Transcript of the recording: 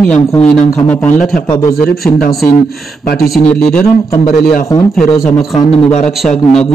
yang khong inang khama panla thakpa bozerip shintang sin party senior leader Qambar Ali Akhund, Feroz Ahmad Khan, Mubarak Shah Naqvi।